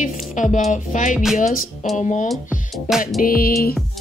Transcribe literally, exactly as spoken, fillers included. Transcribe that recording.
About five years or more, but they.